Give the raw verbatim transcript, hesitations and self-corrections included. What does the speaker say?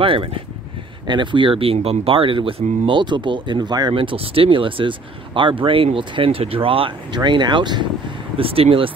Environment. And if we are being bombarded with multiple environmental stimuluses, our brain will tend to draw, drain out the stimulus.